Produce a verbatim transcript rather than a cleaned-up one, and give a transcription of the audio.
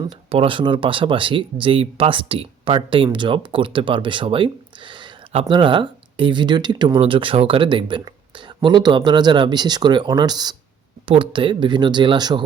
পড়াশোনার পাশাপাশি যেই পাঁচটি part time job করতে পারবে সবাই, আপনারা এই ভিডিওটি একটু মনোযোগ সহকারে দেখবেন। মূলত আপনারা যারা বিশেষ করে অনার্স পড়তে বিভিন্ন জেলা শহর।